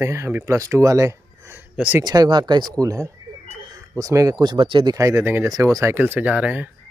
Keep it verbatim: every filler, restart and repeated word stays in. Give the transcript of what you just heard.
हैं अभी plus two वाले जो शिक्षा विभाग का स्कूल है उसमें कुछ बच्चे दिखाई दे देंगे, जैसे वो साइकिल से जा रहे हैं।